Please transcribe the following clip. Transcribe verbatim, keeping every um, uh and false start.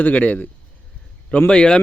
கிடையாது. ரொம்ப இளமை.